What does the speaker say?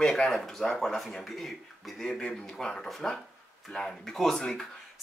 Wewe kaa na vitu zako alafu niambie, "Eh, by the way, babe, nilikuwa na ndoto fulani fulani," because like.